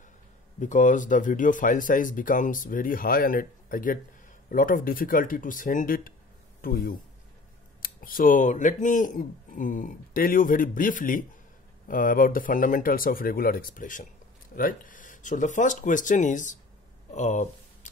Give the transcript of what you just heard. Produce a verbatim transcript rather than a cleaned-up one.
because the video file size becomes very high and it, I get a lot of difficulty to send it to you. So let me um, tell you very briefly uh, about the fundamentals of regular expression, right? So the first question is, uh,